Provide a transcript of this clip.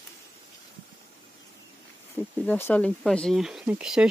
Tem que dar essa limpazinha, nem que seja.